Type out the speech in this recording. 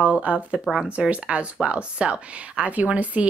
All of the bronzers as well. So if you want to see